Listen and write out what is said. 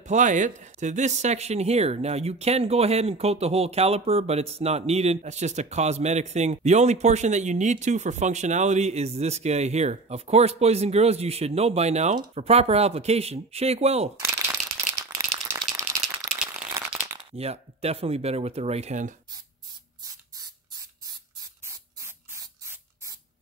Apply it to this section here. Now you can go ahead and coat the whole caliper, but it's not needed. That's just a cosmetic thing. The only portion that you need to for functionality is this guy here. Of course, boys and girls, you should know by now, for proper application, shake well. Yeah, definitely better with the right hand.